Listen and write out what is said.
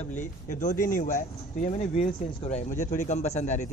ली, ये 2 दिन ही हुआ है, तो ये मैंने व्हील चेंज करवाई, मुझे थोड़ी कम पसंद आ रही थी।